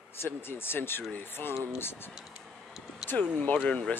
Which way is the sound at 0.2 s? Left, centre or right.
Left.